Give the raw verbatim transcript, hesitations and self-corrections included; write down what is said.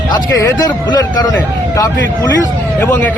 আজকে এদের ভুলের কারণে ট্রাফিক পুলিশ এবং।